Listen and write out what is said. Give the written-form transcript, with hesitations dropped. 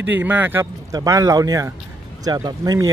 ดีมากครับ แต่บ้านเราเนี่ยจะแบบไม่มี